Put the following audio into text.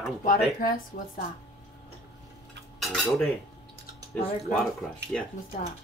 Watercress? What's that? Zaub dej. It's watercress, yeah. What's that?